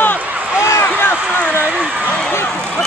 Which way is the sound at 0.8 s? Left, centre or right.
Left.